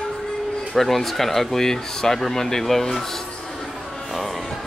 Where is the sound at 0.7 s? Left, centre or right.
Centre.